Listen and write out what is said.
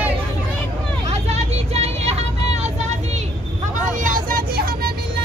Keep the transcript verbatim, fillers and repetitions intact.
आजादी चाहिए हमें, आजादी, हमारी आजादी हमें मिलना।